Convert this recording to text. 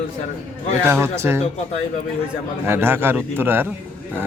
এটা হচ্ছে ঢাকার উত্তরার।